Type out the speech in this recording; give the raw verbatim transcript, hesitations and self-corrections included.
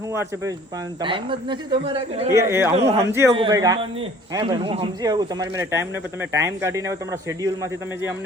શું વાર છે ભાઈ, પણ તમારે ટાઈમ જ નથી તમારા આગળ. એ એ હું સમજી શકું ભાઈ કે આ- હે ભાઈ, હું સમજી શકું તમારે મને ટાઈમ નહીં, પણ તમે ટાઈમ કાઢીને હવે તમારા શેડ્યુલમાંથી તમે જે અમને.